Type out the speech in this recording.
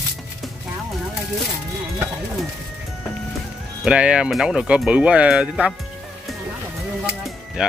Cháo rồi nấu lá dứa rồi cái này nó sảy luôn. Bữa nay mình nấu nồi cơm bự quá thím Tám. Nấu là bự luôn con ơi. Dạ.